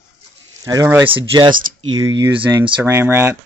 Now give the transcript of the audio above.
I don't really suggest you using Saran wrap.